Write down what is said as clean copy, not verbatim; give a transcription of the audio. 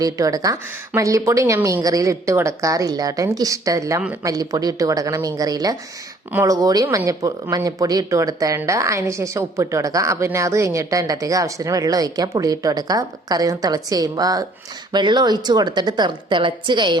ഇട്ട് കൊടുക്കാം. മല്ലിപ്പൊടി ഞാൻ മീൻകറിയിൽ ഇട്ട് കൊടുക്കാറില്ല കേട്ടോ, എനിക്കിഷ്ടമില്ല മല്ലിപ്പൊടി ഇട്ട് കൊടുക്കണം മീൻകറിയിൽ. മുളക് പൊടിയും മഞ്ഞപ്പൊടി ഇട്ട് കൊടുത്തേണ്ട. അതിന് ശേഷം ഉപ്പിട്ട് കൊടുക്കാം. പിന്നെ അത് കഴിഞ്ഞിട്ട് അതിന്റെ അകത്തേക്ക് ആവശ്യത്തിന് വെള്ളം ഒഴിക്കുക, പുളി ഇട്ട് കൊടുക്കുക. കറി ഒന്ന് തിളച്ച് കഴിയുമ്പോൾ വെള്ളം ഒഴിച്ച് കൊടുത്തിട്ട് തിളച്ച് കഴിയുമ്പോൾ.